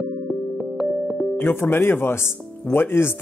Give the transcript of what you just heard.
You know, for many of us, what is